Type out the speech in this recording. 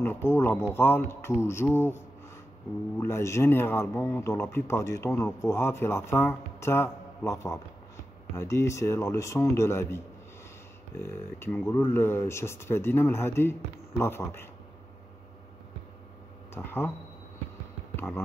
نلقو la morale toujours ولا généralement, dans la plupart du temps نلقوها في la fin تاع la fable. هادي c'est la leçon de la vie. كيما نقولوا شا استفادينا من هادي la fable تاعها.